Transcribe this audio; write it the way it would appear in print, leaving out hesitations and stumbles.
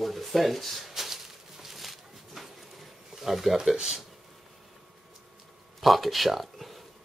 For defense, I've got this Pocket Shot.